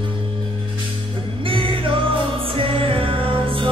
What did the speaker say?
The needle tears.